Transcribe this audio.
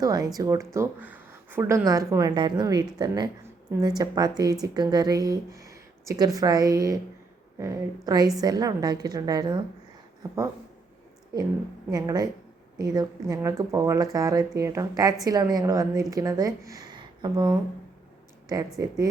വാങ്ങിച്ചു കൊടുത്തു. ഫുഡൊന്നും ആർക്കും വേണ്ടായിരുന്നു. വീട്ടിൽ തന്നെ ഇന്ന് chapati, chicken curry, chicken fry, rice എല്ലാം ഉണ്ടാക്കിയിട്ടുണ്ടായിരുന്നു. അപ്പോൾ ഞങ്ങൾക്ക് പോകാനുള്ള കാർ എത്തി കേട്ടോ. ടാക്സിയിലാണ് ഞങ്ങൾ വന്നിരിക്കുന്നത്. അപ്പോൾ ടാക്സി എത്തി.